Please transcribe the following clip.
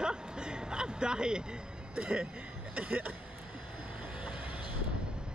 I'm dying.